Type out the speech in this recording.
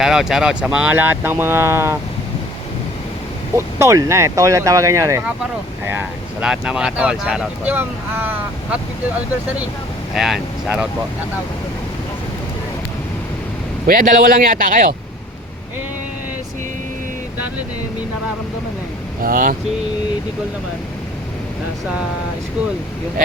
Shoutout, shoutout sa mga lahat ng mga tol na eh, tol na tawagan niyo rin. Mga paro. Ayan, sa lahat ng mga tol, shoutout po. 51, happy anniversary. Ayan, shoutout po. Shout out. Kuya, dalawa lang yata kayo. Eh, si Darlene eh, may nararamdaman eh. Ah, Si Nicole naman, nasa school. Yung